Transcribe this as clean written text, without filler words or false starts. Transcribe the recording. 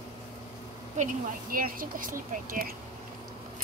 Putting right there. You can sleep right there.